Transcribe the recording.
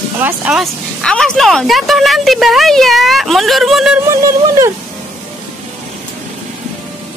Awas, awas, awas no, jatuh nanti bahaya. Mundur, mundur, mundur, mundur.